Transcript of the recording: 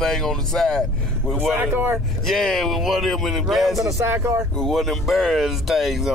thing on the side with one sidecar? Yeah, with one of them in the glasses. In a sidecar? With one of them birds things.